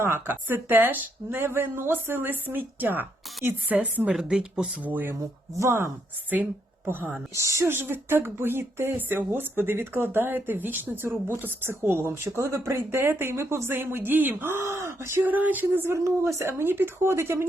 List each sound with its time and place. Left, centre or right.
0.0 s speech: right
3.8 s speech: centre
4.8 s a sound: right
5.5 s speech: right
6.8 s a sound: right
7.3 s speech: right
14.6 s speech: right
15.2 s a sound: right
16.0 s speech: right